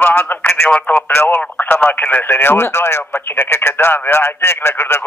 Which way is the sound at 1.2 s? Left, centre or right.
Left.